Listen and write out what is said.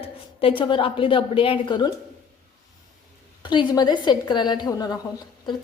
त्याच्यावर आपली रबडी ॲड करून फ्रीजमध्ये सेट करायला ठेवणार आहोत. तर.